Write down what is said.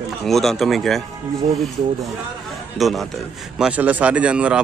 वो दांतों में क्या है? वो भी दो दांत। दो दांत है माशाल्लाह। सारे जानवर।